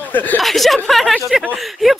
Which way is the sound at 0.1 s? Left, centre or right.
Left.